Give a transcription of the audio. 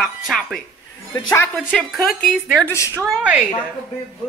Chop it. The chocolate chip cookies, they're destroyed.